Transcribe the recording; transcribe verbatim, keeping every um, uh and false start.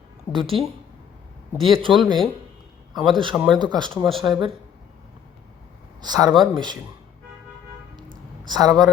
দুটি দিয়ে চলবে আমাদের সম্মানিত কাস্টমার সাহেবের server machine. Server.